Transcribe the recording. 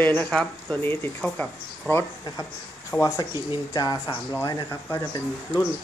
นะครับ ตัวนี้ติดเข้ากับรถนะครับ Kawasaki Ninja 300 นะครับ ก็จะเป็นรุ่น